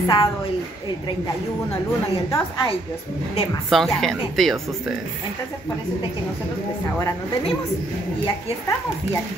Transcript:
El 31, el 1 y el 2, ay Dios, demasiado. Son gentíos ustedes. Entonces por eso es de que nosotros pues ahora nos venimos y aquí estamos y aquí.